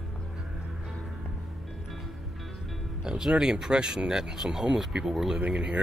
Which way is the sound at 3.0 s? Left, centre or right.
Centre.